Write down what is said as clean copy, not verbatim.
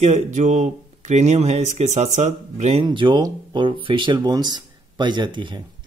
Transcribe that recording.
जो क्रेनियम है इसके साथ साथ ब्रेन, जॉ और फेशियल बोन्स पाई जाती है।